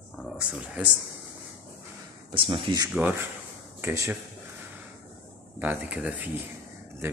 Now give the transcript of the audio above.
على قصر الحصن، بس مفيش جار كاشف. بعد كده في.